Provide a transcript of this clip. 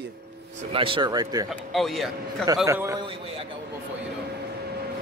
It's a nice shirt right there. Oh, yeah. Oh, wait, wait, wait, wait, wait. I got one more for you, though.